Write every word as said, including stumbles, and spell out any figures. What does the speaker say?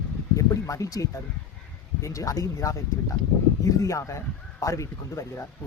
எப்படி மகிழ்ச்சியை தரும் என்று அதையும் நிராகரித்து விட்டார். இறுதியாக பார்வையிட்டுக் கொண்டு வருகிறார்.